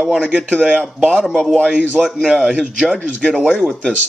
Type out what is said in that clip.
I want to get to the bottom of why he's letting his judges get away with this.